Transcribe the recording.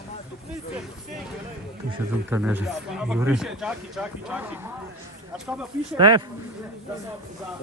Tu siedzą trenerzy Jury. Stef!